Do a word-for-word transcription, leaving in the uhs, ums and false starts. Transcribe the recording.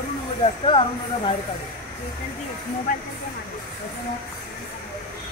जास्त अरुण दादा बाहेर काढू. मोबाईल.